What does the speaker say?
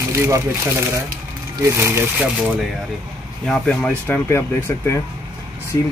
मुझे काफ़ी अच्छा लग रहा है। ये देखिए क्या बॉल है यार ये। यहाँ पे हमारे स्टैम्प पे आप देख सकते हैं सीम।